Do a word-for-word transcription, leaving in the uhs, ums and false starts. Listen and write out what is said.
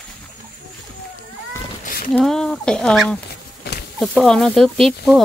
Đó cái ờ tụi bố nó tụi bíp.